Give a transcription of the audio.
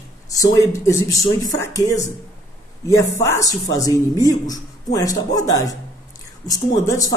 São exibições de fraqueza. E é fácil fazer inimigos com esta abordagem. Os comandantes